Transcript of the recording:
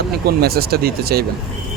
আপনি কোন মেসেজটা দিতে চাইবেন?